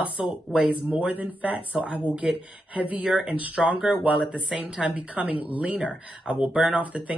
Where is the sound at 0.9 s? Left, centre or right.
Right.